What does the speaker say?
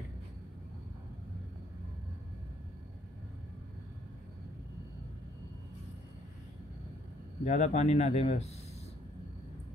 ज़्यादा पानी ना दें बस।